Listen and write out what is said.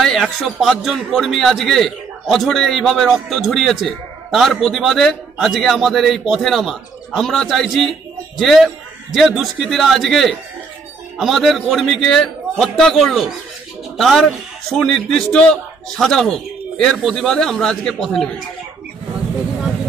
প্রায় 105 জন কর্মী আজকে অঝরে এইভাবে রক্ত ঝরিয়েছে, তার প্রতিবাদে আজকে আমাদের এই পথে নামা। আমরা চাইছি যে যে দুষ্কৃতীরা আজকে আমাদের কর্মীকে হত্যা করলো তার সুনির্দিষ্ট সাজা হোক, এর প্রতিবাদে আমরা আজকে পথে নেমেছি।